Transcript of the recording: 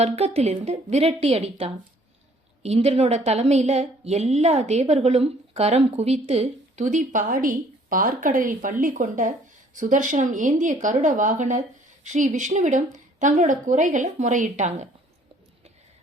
ஸ்வர்க்கத்திலிருந்து விரட்டி அடித்தான். இந்திரனோட தலைமையில எல்லா தேவர்களும் கரம் குவித்து துதி பாடி பாற்கடலில் பள்ளி கொண்ட சுதர்சனம் ஏந்திய கருட வாகனர் ஸ்ரீ விஷ்ணுவிடம் தங்களோட குறைகளை முறையிட்டாங்க.